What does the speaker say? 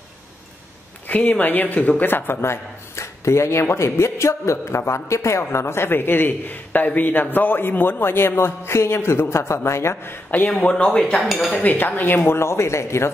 Khi mà anh em sử dụng cái sản phẩm này thì anh em có thể biết trước được là ván tiếp theo là nó sẽ về cái gì. Tại vì là do ý muốn của anh em thôi. Khi anh em sử dụng sản phẩm này nhá, anh em muốn nó về chẵn thì nó sẽ về chẵn, anh em muốn nó về lẻ thì nó.